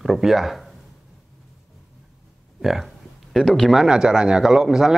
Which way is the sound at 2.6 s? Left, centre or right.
Centre.